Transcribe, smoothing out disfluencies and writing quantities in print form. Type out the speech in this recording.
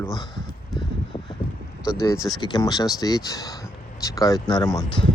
Тут дивіться, скільки машин стоїть, чекають на ремонт.